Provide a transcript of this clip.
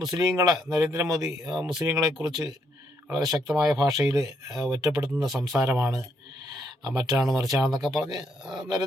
നരേന്ദ്രമോദി മുസ്ലിങ്ങളെക്കുറിച്ച് വളരെ ശക്തമായ ഭാഷയിൽ ഒറ്റപ്പെടുത്തുന്ന സംസാരമാണ്, മറ്റാണ് മറിച്ചാണെന്നൊക്കെ പറഞ്ഞ്.